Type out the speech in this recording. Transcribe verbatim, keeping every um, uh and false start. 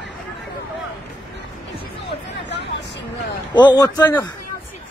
欸，其实我真的刚好醒了。我我真的。要去。